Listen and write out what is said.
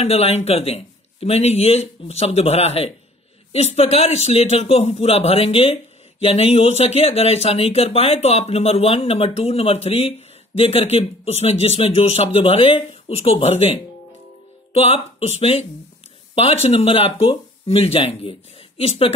Underline कर दें कि मैंने ये शब्द भरा है। इस प्रकार इस लेटर को हम पूरा भरेंगे या नहीं हो सके, अगर ऐसा नहीं कर पाए तो आप number 1, number 2, number 3 दे करके उसमें जिसमें जो शब्द भरे उसको भर दें, तो आप उसमें 5 नंबर आपको मिल जाएंगे। इस प्रकार।